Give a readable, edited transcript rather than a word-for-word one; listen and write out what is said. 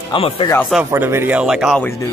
I'm gonna figure out something for the video like I always do.